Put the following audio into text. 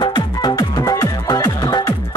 (no speech)